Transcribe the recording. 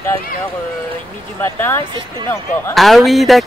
À 1h30 du matin, il s'exprimait encore. Hein. Ah oui, d'accord.